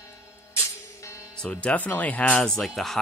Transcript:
So it definitely has like the